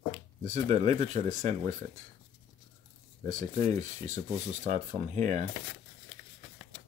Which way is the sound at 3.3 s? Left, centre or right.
Right.